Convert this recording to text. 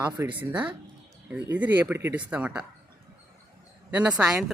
Half ఇడిసిందా? ఇది రేపటికి ఇడుస్తామట. నిన్న సాయంత్రం.